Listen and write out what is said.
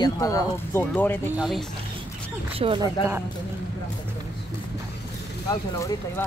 Nos ha dado dolores de cabeza. Chola. Cáusela ahorita y va.